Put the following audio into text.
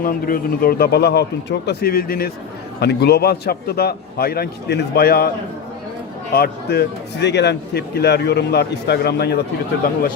Canlandırıyordunuz orada. Bala Hatun çok da sevildiniz. Hani global çapta da hayran kitleniz bayağı arttı. Size gelen tepkiler, yorumlar Instagram'dan ya da Twitter'dan.